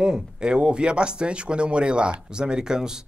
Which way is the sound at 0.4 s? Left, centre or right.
Centre.